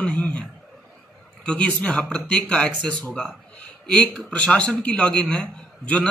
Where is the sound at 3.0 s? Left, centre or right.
Centre.